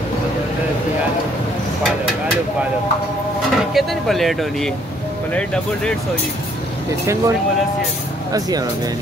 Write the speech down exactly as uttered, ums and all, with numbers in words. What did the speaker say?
जबरदस्त जी आलू पालक, आलू पालक ये कितनी प्लेट होनी है? प्लेट डबल डेढ़ सौ जी। ते सिंगल सिंगल अस्सी अस्सी रुपये।